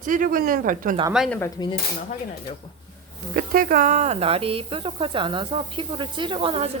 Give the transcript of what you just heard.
찌르고 있는 발톱, 남아있는 발톱 있는지만 확인하려고. 끝에가 날이 뾰족하지 않아서 피부를 찌르거나 하지.